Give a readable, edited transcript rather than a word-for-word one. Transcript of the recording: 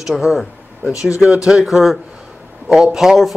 To her. And she's going to take her all-powerful.